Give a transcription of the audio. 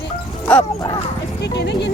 Hoppa.